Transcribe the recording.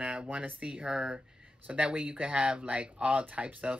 I want to see her, so that way you could have like all types of